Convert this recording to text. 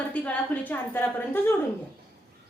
वरती गळाखोलीच्या अंतरापर्यंत जोडून घ्या.